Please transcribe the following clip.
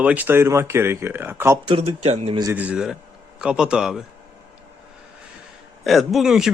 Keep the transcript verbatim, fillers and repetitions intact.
Vakit ayırmak gerekiyor ya. Kaptırdık kendimizi dizilere. Kapat abi. Evet, bugünkü